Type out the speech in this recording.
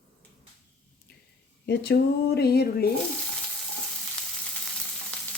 ಈಗ ಚೂರು ಈರುಳ್ಳಿ.